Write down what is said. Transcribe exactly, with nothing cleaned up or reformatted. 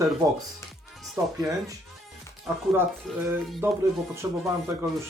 Vox sto pięć. Akurat y, dobry, bo potrzebowałem tego już.